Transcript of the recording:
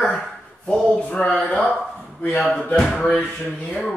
Folds right up. We have the decoration here.